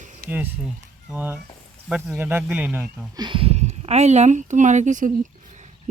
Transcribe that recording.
কি হয়েছে তোমার? বাড়িতে থেকে ডাক দিলেই না হয়তো। আইলাম তোমার কিছু।